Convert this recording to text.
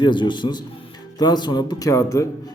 Yazıyorsunuz. Daha sonra bu kağıdı